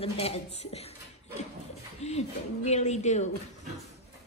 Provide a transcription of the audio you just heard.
The beds. They really do.